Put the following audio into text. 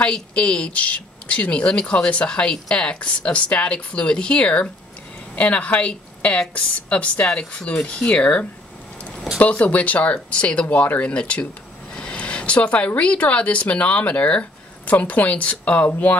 Height H, excuse me, let me call this a height X of static fluid here, and a height X of static fluid here, both of which are, say, the water in the tube. So if I redraw this manometer from points 1